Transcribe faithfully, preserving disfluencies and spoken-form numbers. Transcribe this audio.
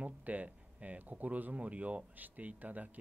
もって、えー、心づもりをしていただけ。